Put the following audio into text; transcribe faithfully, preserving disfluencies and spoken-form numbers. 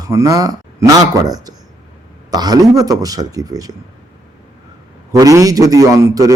না করা যায়, তাহলেই বা তপস্যার কি প্রয়োজন? হরি যদি অন্তরে।